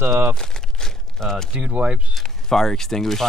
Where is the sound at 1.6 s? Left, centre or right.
Right.